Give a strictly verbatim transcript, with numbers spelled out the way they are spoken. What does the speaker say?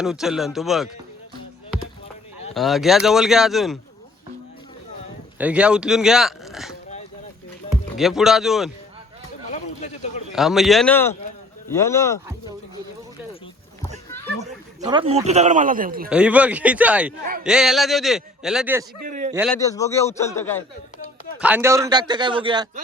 उचललं तो बघ. हा, घ्या जवळ घ्या अजून. हे घ्या, उचलून घ्या. घे पुढं अजून. हा मग ये ना, ये ना. सर्वात मोठी दगड मला द्या. हे बघ, इथं आहे. ए, याला देऊ दे, याला देस, याला देस. बघूया उचलतं काय, खांद्यावरून टाकतं काय बघूया.